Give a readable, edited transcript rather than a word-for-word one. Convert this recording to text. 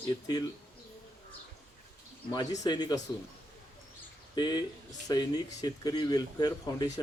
येथील माजी सैनिक असून ते सैनिक शेतकरी वेलफेअर फाउंडेशन.